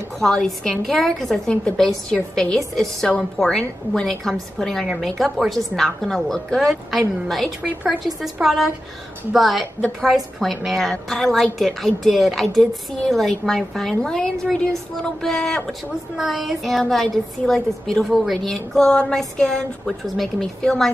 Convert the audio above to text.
Quality skincare, because I think the base to your face is so important when it comes to putting on your makeup, or it's just not gonna look good. I might repurchase this product, but the price point, man. But I liked it. I did see like my fine lines reduced a little bit, which was nice. And I did see like this beautiful radiant glow on my skin, which was making me feel my